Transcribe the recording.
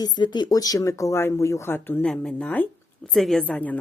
Святий Отче Миколай, мою хату не минай. Це в'язання.